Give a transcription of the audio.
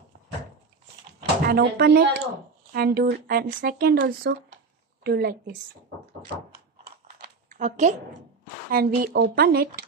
And open it and do, and second also do like this. Okay, and we open it.